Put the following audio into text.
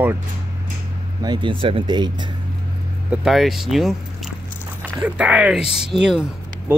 Ford 1978. The tire is new. The tire is new.